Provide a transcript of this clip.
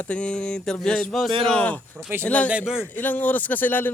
Ating interviewin, boss. Pero professional diver. Ilang oras ka sa ilalim?